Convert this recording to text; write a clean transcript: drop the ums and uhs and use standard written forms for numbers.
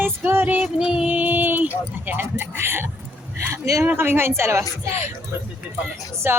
Good evening! Ayan. Hindi naman kami ngayon sa labas. So,